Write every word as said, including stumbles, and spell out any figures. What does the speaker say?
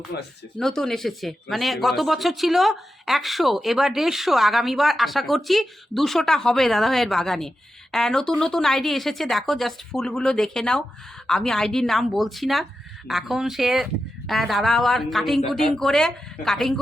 নতুন এসেছে, মানে গত বছর ছিল একশো, এবার দেড়শো, আগামীবার আশা করছি দুশোটা হবে দাদাভাইয়ের বাগানে। নতুন নতুন আইডি এসেছে, দেখো জাস্ট ফুলগুলো দেখে নাও। আমি আইডির নাম বলছি না এখন, সে দাদা আবার কাটিং কুটিং করে কাটিং।